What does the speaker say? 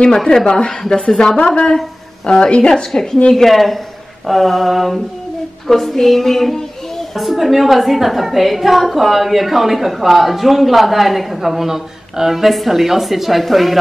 Njima treba da se zabave, igračke, knjige, kostimi. Super mi je ova zidna tapeta koja je kao nekakva džungla, daje nekakav ono veseli osjećaj toj.